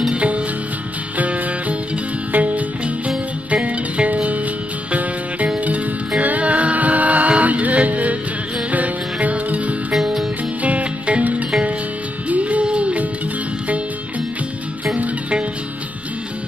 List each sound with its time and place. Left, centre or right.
0.1 s music: right
5.6 s music: right
9.9 s music: centre
10.6 s music: right